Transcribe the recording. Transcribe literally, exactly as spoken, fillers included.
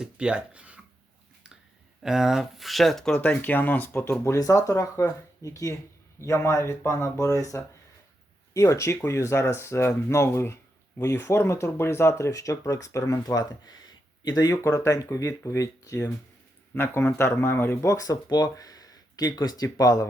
п'ять. Е, ще коротенький анонс по турбулізаторах, е, які я маю від пана Бориса. І очікую зараз е, нової форми турбулізаторів, щоб проекспериментувати. І даю коротеньку відповідь е, на коментар Memory Box по кількості палива.